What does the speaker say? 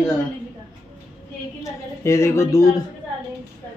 ये देखो दूध।